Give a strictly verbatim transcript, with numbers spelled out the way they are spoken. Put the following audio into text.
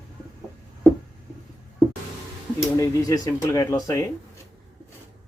ఇదిగోండి, ఇది తీసేసి సింపుల్గా ఇట్లా వస్తాయి.